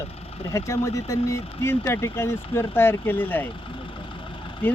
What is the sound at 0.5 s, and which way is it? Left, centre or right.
Speech, left.